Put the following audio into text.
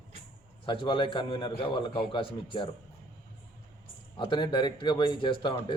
సచివాలయ కన్వీనర్గా వాళ్ళకి అవకాశం ఇచ్చారు. అతనే డైరెక్ట్గా పోయి చేస్తా ఉంటే.